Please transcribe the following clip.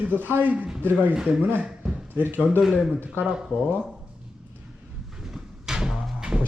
도 타일 들어가기 때문에 이렇게 underlayment 깔았고.